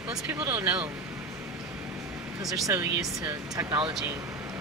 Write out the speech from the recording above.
Most people don't know because they're so used to technology.